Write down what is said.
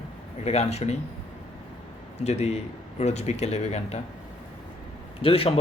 একটা গান শুনি, যদি রোজ বিকেলে ওই গানটা যদি সম্ভব।